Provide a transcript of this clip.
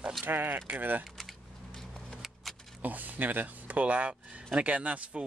Give it a pull out, and again that's full.